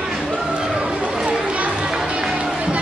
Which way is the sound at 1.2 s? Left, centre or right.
Right.